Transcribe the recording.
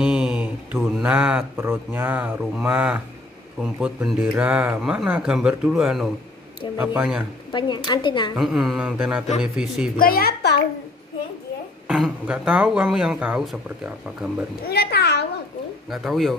Ini donat perutnya, rumah, rumput, bendera. Mana gambar dulu anu? Gambarnya. Apanya? Apanya? Antena. Antena televisi. Kayak apa? Nggak tahu, kamu yang tahu seperti apa gambarnya. Nggak tahu aku. Nggak tahu ya.